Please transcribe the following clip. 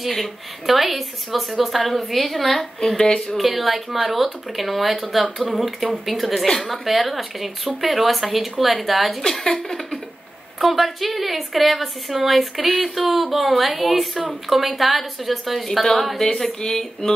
Então é isso, se vocês gostaram do vídeo, né? Deixa aquele like maroto, porque não é todo mundo que tem um pinto desenhado na perna. Acho que a gente superou essa ridicularidade. Compartilha, inscreva-se se não é inscrito. Bom, é isso. Comentários, sugestões de tatuagens. Então deixa aqui no